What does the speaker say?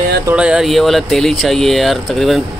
यार थोड़ा यार ये वाला तेल ही चाहिए यार, तकरीबन।